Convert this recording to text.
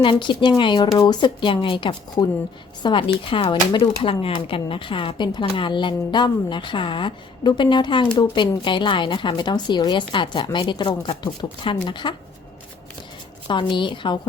นั้นคิดยังไงรู้สึกยังไงกับคุณ สวัสดีค่ะ วันนี้มาดูพลังงานกันนะคะ เป็นพลังงาน random นะคะ ดูเป็นแนวทางดูเป็น guideline นะคะ ไม่ต้องซีเรียสอาจจะไม่ได้ตรงกับทุกๆท่านนะคะ ตอนนี้เขา